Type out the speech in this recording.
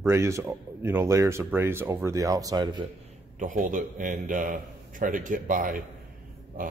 Braze, you know, layers of braze over the outside of it to hold it and try to get by.